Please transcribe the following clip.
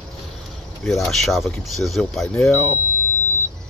Virar a chave aqui pra vocês verem o painel.